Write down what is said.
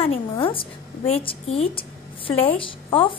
Animals which eat flesh of